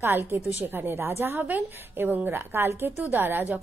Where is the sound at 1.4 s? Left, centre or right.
Right.